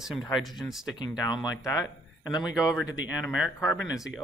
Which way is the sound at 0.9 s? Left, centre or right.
Centre.